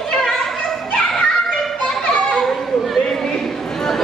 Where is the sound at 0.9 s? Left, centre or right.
Left.